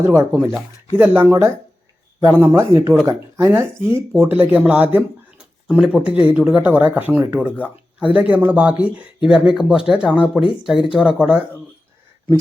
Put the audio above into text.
കുഴപ്പമില്ല. ഇതെല്ലാം കൂടെ വേണം നമ്മൾ ഇട്ട് കൊടുക്കാൻ. അതിന് ഈ പോട്ടിലേക്ക് നമ്മൾ ആദ്യം നമ്മൾ പൊട്ടിച്ച് ഈ ചുടുകട്ട കുറേ കഷ്ണങ്ങൾ ഇട്ട് കൊടുക്കുക. അതിലേക്ക് നമ്മൾ ബാക്കി ഈ വെർമി കമ്പോസ്റ്റ്, ചാണകപ്പൊടി, ചകിരിച്ചോറൊക്കെ കൂടെ മിക്സ്.